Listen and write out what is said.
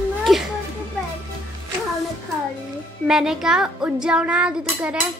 मैंने कहा उठ जाओ ना, आदि तो करे।